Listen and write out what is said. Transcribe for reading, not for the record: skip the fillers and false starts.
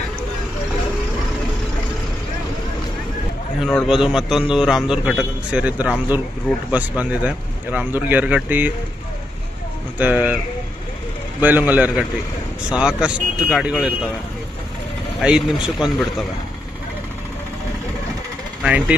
ನೀವು ನೋಡ್ಬೋದು, ಮತ್ತೊಂದು ರಾಮದುರ್ಗ ಘಟಕಕ್ಕೆ ಸೇರಿದ ರಾಮದುರ್ಗ ರೂಟ್ ಬಸ್ ಬಂದಿದೆ. ರಾಮದುರ್ಗ ಯರಗಟ್ಟಿ ಮತ್ತು ಬೈಲಹೊಂಗಲ ಯರಗಟ್ಟಿ ಸಾಕಷ್ಟು ಗಾಡಿಗಳಿರ್ತವೆ, 5 ನಿಮಿಷಕ್ಕೆ ಒಂದು ಬಿಡ್ತವೆ. 19.